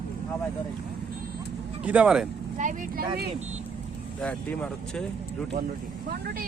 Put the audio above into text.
কি দা মারেন? ডিম আর হচ্ছে রুটি। বনরুটি।